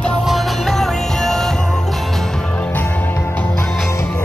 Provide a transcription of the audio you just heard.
I wanna marry you.